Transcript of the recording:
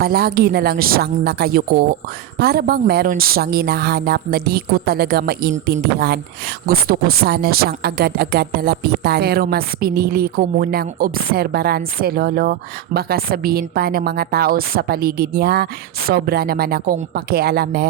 Palagi na lang siyang nakayuko. Para bang meron siyang hinahanap na di ko talaga maintindihan. Gusto ko sana siyang agad-agad na lapitan. Pero mas pinili ko munang obserbaran si Lolo. Baka sabihin pa ng mga tao sa paligid niya, sobra naman akong pakialamera.